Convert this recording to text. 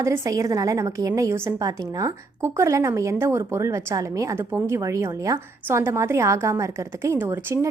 மாதிரி செய்யறதுனால நமக்கு என்ன யூஸ்ன்னு பார்த்தீங்கன்னா, குக்கரில் நம்ம எந்த ஒரு பொருள் வச்சாலுமே அது பொங்கி வழியும் இல்லையா? ஸோ அந்த மாதிரி ஆகாமல் இருக்கிறதுக்கு இந்த ஒரு சின்ன